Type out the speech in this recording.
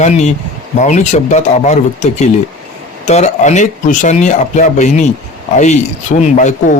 भावनिक शब्दात आभार व्यक्त केले, तर अनेक पुरुषांनी आपल्या बहिणी, आई, सून, बायको.